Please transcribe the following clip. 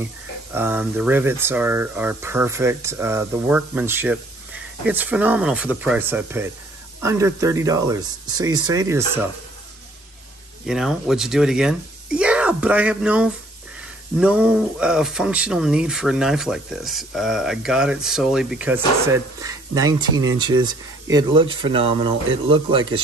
The rivets are perfect. The workmanship, it's phenomenal for the price I paid. Under $30. So you say to yourself, you know, would you do it again? Yeah, but I have no functional need for a knife like this. I got it solely because it said 19 inches. It looked phenomenal. It looked like a